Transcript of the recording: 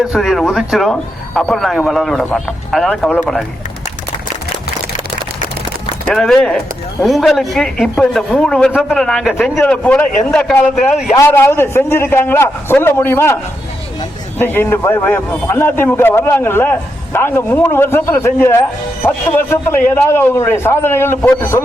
சூரியன் உதிச்சிரும், அப்புறம் நாங்க மலர விட மாட்டோம். அதனால கவலைப்படாதீங்க. எனவே உங்களுக்கு இப்ப இந்த 3 வருஷத்துல நாங்க செஞ்சதை போல எந்த காலத்துக்காவது யாராவது செஞ்சிருக்காங்களா சொல்ல முடியுமா? இன்னைக்கு இந்த அதிமுக வர்றாங்கல்ல, நாங்க 3 வருஷத்துல செஞ்ச 10 வருஷத்துல ஏதாவது அவங்களுடைய சாதனைகள் போட்டு சொல்ல.